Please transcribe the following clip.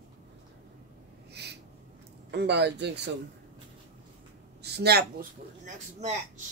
I'm about to drink some Snapples for the next match.